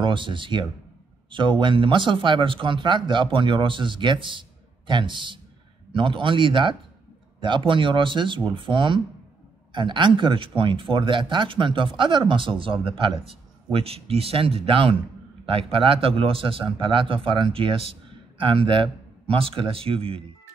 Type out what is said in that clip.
Here. So when the muscle fibers contract, the aponeurosis gets tense. Not only that, the aponeurosis will form an anchorage point for the attachment of other muscles of the palate, which descend down, like palatoglossus and palatopharyngeus and the musculus uvulae.